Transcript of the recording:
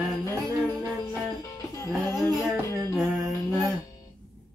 Na na na na na na na na na.